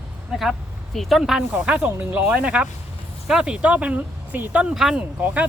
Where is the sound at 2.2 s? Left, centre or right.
Centre.